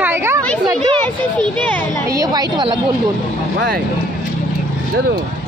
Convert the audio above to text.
खाएगा लड्डू? ऐसे सीधे है। ये व्हाइट वाला गोल गोल। भाई दे दो।